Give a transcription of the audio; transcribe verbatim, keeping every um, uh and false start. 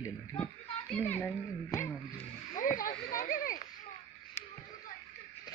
लेना, ठीक है। नहीं, लाइन में।